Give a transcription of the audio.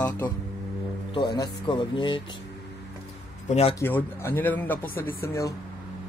To NS vevnitř. Po nějaký hodně, ani nevím, naposledy jsem měl.